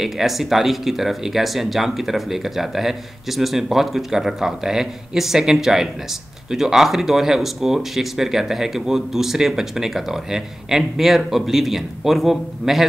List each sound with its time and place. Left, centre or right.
0.0 s speech: centre